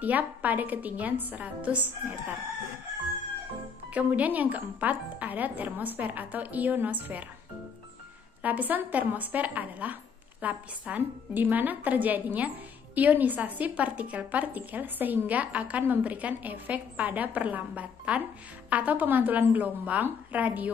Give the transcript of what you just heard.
Tiap pada ketinggian 100 meter. Kemudian yang keempat ada termosfer atau ionosfer. Lapisan termosfer adalah lapisan di mana terjadinya ionisasi partikel-partikel sehingga akan memberikan efek pada perlambatan atau pemantulan gelombang radio.